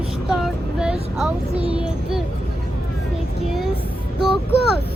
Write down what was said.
3, 4, 5, 6, 7, 8, 9.